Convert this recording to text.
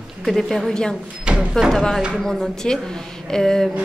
Que des Péruviens peuvent avoir avec le monde entier.